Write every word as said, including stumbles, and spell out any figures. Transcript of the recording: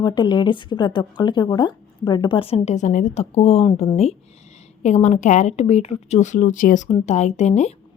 కాబట్టి లేడీస్కి ప్రతి ఒక్కరికి కూడా బ్లడ్ పర్సంటేజ్ అనేది తక్కువగా ఉంటుంది. ఇక మనం క్యారెట్, బీట్రూట్ జ్యూసులు చేసుకుని తాగితేనే.